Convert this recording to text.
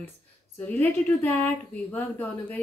So related to that, we worked on a very